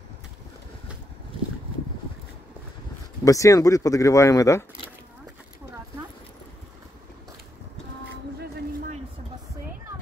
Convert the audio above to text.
Бассейн будет подогреваемый, да? Да, аккуратно. Уже занимаемся бассейном.